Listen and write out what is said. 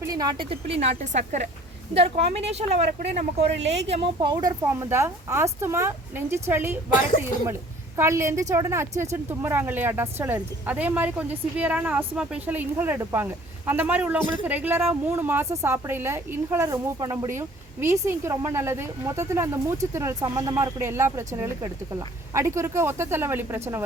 திப்பிலி, நாட்டு திப்பிலி, நாட்டு சர்க்கரை, இந்த ஒரு காம்பினேஷனில் வரக்கூடிய நமக்கு ஒரு லேகியமும் பவுடர் ஃபார்ம் தான். ஆஸ்துமா, நெஞ்சுச்சளி, வறட்டு இருமல், காலையில் எந்திரிச்ச உடனே அச்சு அச்சுன்னு தும்முறாங்க இல்லையா, டஸ்ட் அலர்ஜி. அதே மாதிரி கொஞ்சம் சிவியரான ஆஸ்துமா பேஷண்ட்டில் இன்ஹலர் எடுப்பாங்க. அந்த மாதிரி உள்ளவங்களுக்கு ரெகுலராக 3 மாதம் சாப்பிடையில இன்ஹலர் ரிமூவ் பண்ண முடியும். வீசிங்க்கு ரொம்ப நல்லது. மொத்தத்தில் அந்த மூச்சு திணறல் சம்மந்தமாக இருக்கக்கூடிய எல்லா பிரச்சனைகளுக்கும் எடுத்துக்கலாம். அடிக்கொருக்க ஒத்த தலைவலி பிரச்சனை.